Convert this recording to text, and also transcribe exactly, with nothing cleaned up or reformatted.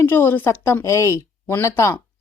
என்று ஒரு சத்தம். ஏய், உன்னதான்.